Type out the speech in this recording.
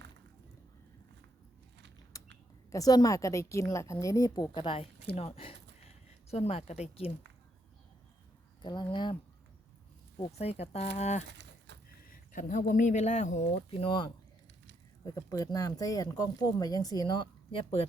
ก็ส่วนมากก็ได้กินล่ะ คันยายนีปลูกก็ได้พี่น้อง ส่วนมากก็ได้กิน กำลังงาม ปลูกใส่กะต่า คันเฮาบ่มีเวลาหดพี่น้อง ข้อยก็เปิดน้ำใส่อันกล่องโฟมไว้จั่งซี้เนาะ อย่าเปิด